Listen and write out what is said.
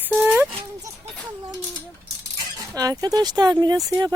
Salıncakta sallanıyorum. Arkadaşlar Mirasu'ya.